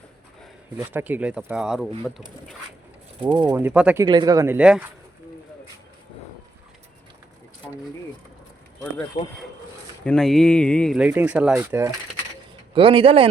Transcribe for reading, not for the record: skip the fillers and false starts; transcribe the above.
ಇಲ್ಲಿ ಎಷ್ಟು ಅಕ್ಕಿಗಳೈತಪ್ಪ? 6, 9, ಓ ಒಂದು 20 ಅಕ್ಕಿಗಳೈತೆ ಗಗನ್ ಇಲ್ಲಿ. ಇಟ್ಕೊಂಡು ಹೊರಡಬೇಕು ಇನ್ನು. ಈ ಲೈಟಿಂಗ್ಸ್ ಎಲ್ಲ ಐತೆ ಗಗನ್. ಇದೆಲ್ಲ.